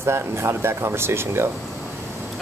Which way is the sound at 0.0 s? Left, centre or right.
Right.